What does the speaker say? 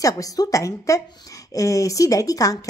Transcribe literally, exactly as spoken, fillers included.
Quest'utente eh, si dedica anche.